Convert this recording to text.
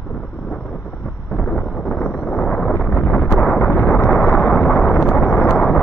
(no speech)